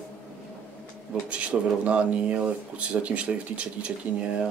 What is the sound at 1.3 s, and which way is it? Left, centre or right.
Speech, right.